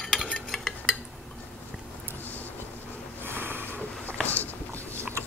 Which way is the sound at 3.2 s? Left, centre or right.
Right.